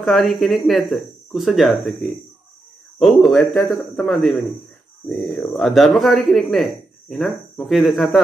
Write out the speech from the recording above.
කාරී කෙනෙක් නැත කුස ජාතකේ. ඔව් ඔව්, ඇත්ත ඇත්ත තමයි දෙවෙනි. මේ අධර්මකාරී කෙනෙක් නෑ. එහෙනම් මොකේද කතාව?